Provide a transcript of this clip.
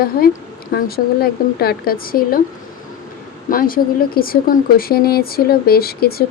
হয়। মাংসগুলো একদম টাটকা ছিল। মাংসগুলো কিছুক্ষণ কষিয়ে নিয়েছিল, বেশ কিছু।